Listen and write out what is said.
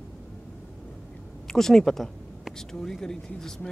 कुछ नहीं पता। स्टोरी करी थी जिसमें।